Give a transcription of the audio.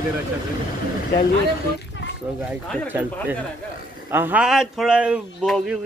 चलिए। So guys तो चलते हैं। हाँ थोड़ा बोगी।